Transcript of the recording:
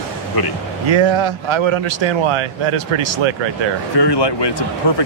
hoodie. Yeah, I would understand why. That is pretty slick right there. Very lightweight. It's a perfect